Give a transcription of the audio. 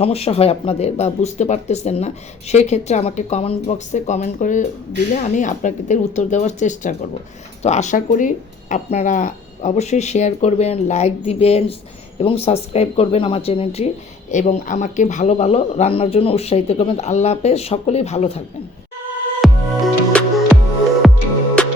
সমস্যা হয় আপনাদের বা বুঝতে পারতেছেন না, সেই ক্ষেত্রে আমাকে কমেন্ট বক্সে কমেন্ট করে দিলে আমি আপনাদের উত্তর দেওয়ার চেষ্টা করব। তো আশা করি আপনারা অবশ্যই শেয়ার করবেন, লাইক দিবেন এবং সাবস্ক্রাইব করবেন আমার চ্যানেলটি এবং আমাকে ভালো ভালো রান্নার জন্য উৎসাহিত করবেন। আল্লাহ হাফেজ, সকলেই ভালো থাকবেন।